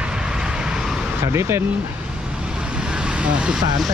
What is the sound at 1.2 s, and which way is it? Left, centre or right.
Speech, right.